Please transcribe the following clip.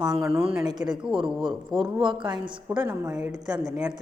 வாங்கணும்னு நினைக்கிறதுக்கு ஒரு ரூபா காயின்ஸ் கூட நம்ம எடுத்து அந்த நேரத்தில்.